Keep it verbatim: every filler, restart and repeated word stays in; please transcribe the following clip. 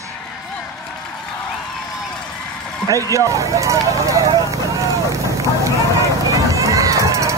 Eight yards.